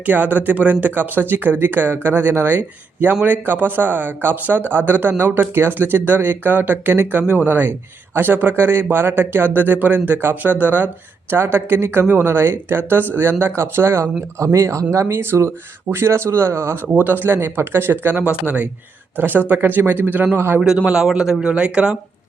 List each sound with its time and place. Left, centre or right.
0.0 s speech: right
14.4 s speech: right
15.0 s speech: right
16.8 s speech: right
20.7 s a man's voice: centre